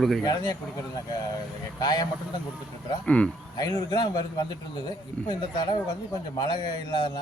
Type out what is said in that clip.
கொடுக்குறீங்க? இளநியாக கொடுக்குறது. காயாக மட்டும்தான் கொடுத்துட்ருக்குறோம். 500 கிராம் வந்துட்டு இருந்தது. இப்போ இந்த தடவை வந்து கொஞ்சம் மழை இல்லாதனால.